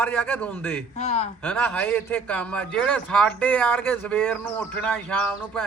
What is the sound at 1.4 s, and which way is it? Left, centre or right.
A man's voice, centre.